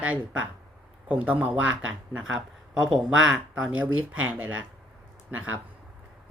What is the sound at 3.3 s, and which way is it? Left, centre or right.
A woman's voice, centre.